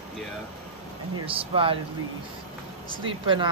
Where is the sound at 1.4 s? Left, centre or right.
Centre.